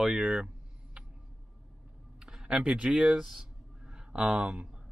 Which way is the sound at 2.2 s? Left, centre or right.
Centre.